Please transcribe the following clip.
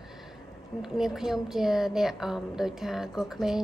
នាងខ្ញុំជាអ្នកដូចថាកូនក្មេង។